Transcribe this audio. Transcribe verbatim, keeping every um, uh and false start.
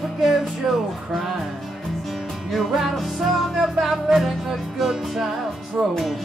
Forgives your crime. You write a song about letting the good times roll.